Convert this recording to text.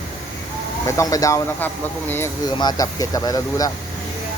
ไม่ต้องไปเดานะครับรถพวกนี้ก็คือมาจับเกตจับอะไรเรารู้แล้ว